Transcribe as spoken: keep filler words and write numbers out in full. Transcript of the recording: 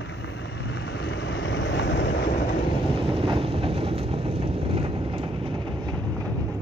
(no speech)